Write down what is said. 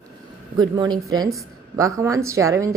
Good morning friends. Bhagavan Sri Aurobindo.